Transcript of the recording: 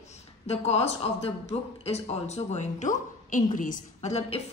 The cost of the book is also going to increase. Matlab if